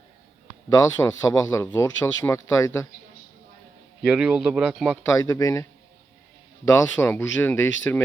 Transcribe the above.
Daha sonra sabahları zor çalışmaktaydı. Yarı yolda bırakmaktaydı beni. Daha sonra bujilerini değiştirmeye